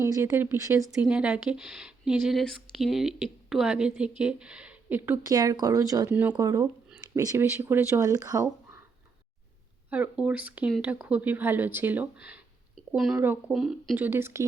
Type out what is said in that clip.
নিজেদের বিশেষ দিনের আগে নিজেদের স্কিনের একটু আগে থেকে একটু কেয়ার করো, যত্ন করো, বেশি বেশি করে জল খাও। আর ওর স্কিনটা খুবই ভালো ছিল, কোনো রকম যদি স্কিন।